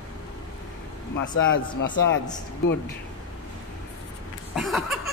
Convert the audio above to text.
Massage, massage. Good.